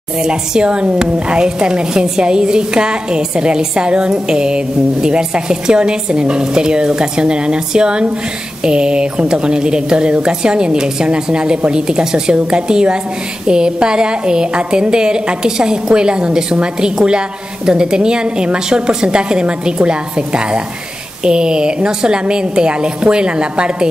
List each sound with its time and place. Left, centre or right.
0.2 s a woman's voice: centre